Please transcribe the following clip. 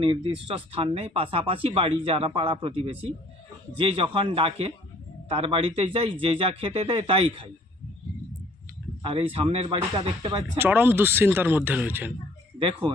নির্দিষ্ট স্থান নেই, পাশাপাশি বাড়ি, যারা পাড়া প্রতিবেশী, যে যখন ডাকে তার বাড়িতে যাই, যে যা খেতে দেয় তাই খাই। আর এই সামনের বাড়িটা দেখতে পাচ্ছেন, চরম দুশ্চিন্তার মধ্যে রয়েছেন। দেখুন।